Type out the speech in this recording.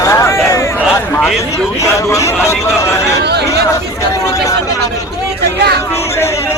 दूध का दूध, पानी का पानी.